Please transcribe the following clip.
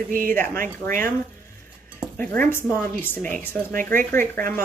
That my grandma's mom used to make. So it's my great-great-grandma.